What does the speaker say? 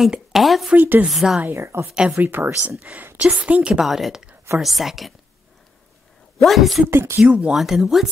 Every desire of every person. Just think about it for a second. What is it that you want, and what's